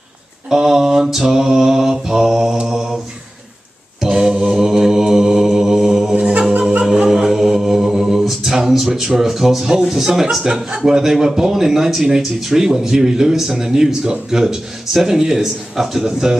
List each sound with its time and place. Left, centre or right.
0.5 s mantra: centre
4.0 s mantra: centre
6.1 s a capella: right
6.9 s a capella: centre
9.7 s mantra: centre